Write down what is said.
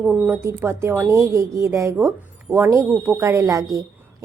উন্নতির পথে অনেক এগিয়ে দেয় গো, অনেক উপকারে লাগে।